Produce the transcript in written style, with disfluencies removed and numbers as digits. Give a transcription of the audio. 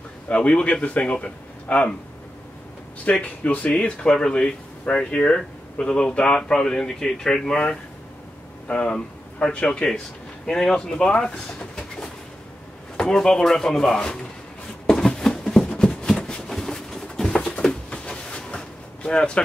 We will get this thing open. Stick, you'll see, is cleverly right here with a little dot, probably to indicate trademark. Hard shell case. Anything else in the box? More bubble wrap on the bottom. Yeah, it's stuck.